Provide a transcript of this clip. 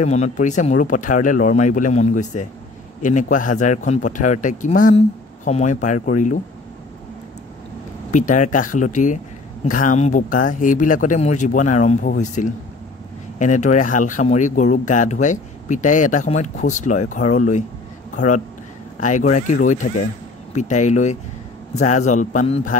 মনত পৰিছে, মোৰো পথাৰলৈ লৰ মাৰিবলৈ মন গৈছে। এনেকুৱা হাজাৰখন পথাৰতে কিমান সময় পাৰ কৰিলোঁ। পিতাৰ কাষলতিৰ ঘাম, বোকা, এইবিলাকতে মোৰ জীৱন আৰম্ভ হৈছিল। এনেদৰে হাল সামৰি গৰুক গা ধুৱাই পিতায়ে এটা সময়ত খোজ লয় ঘৰলৈ। ঘৰত আইগৰাকী ৰৈ থাকে পিতাইলৈ জা জলপান ভাত।